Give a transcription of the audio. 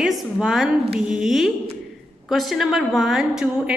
Is 1B, question number 1, 2 and